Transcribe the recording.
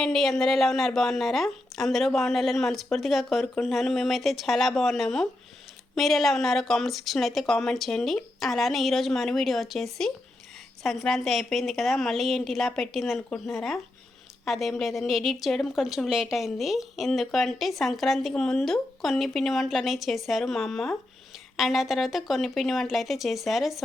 అండి, అందరూ ఎలా ఉన్నారు? బాగున్నారా? అందరూ బాగుండాలని మనస్ఫూర్తిగా కోరుకుంటున్నాను. మేమైతే చాలా బాగున్నాము. మీరు ఎలా ఉన్నారో కామెంట్ సెక్షన్లో అయితే కామెంట్ చేయండి. అలానే ఈరోజు మన వీడియో వచ్చేసి సంక్రాంతి అయిపోయింది కదా, మళ్ళీ ఏంటి ఇలా పెట్టింది అనుకుంటున్నారా? అదేం లేదండి, ఎడిట్ చేయడం కొంచెం లేట్ అయింది. ఎందుకంటే సంక్రాంతికి ముందు కొన్ని పిండి వంటలు అనేవి చేశారు మా అమ్మ, అండ్ ఆ తర్వాత కొన్ని పిండి వంటలు అయితే చేశారు. సో